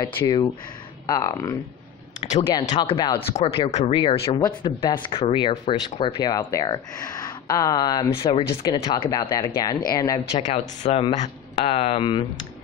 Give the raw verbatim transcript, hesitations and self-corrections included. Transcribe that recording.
To, um, to again talk about Scorpio careers or what's the best career for a Scorpio out there. Um, so we're just gonna talk about that again, and I've checked out some um,